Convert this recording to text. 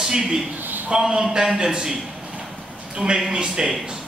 Exhibit common tendency to make mistakes.